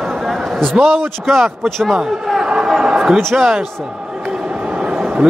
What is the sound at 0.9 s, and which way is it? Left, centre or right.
Speech, centre.